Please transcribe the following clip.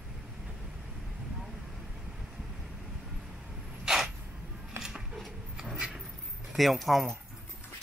Thì ông Phong.